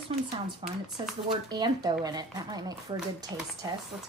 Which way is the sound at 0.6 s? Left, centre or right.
Centre.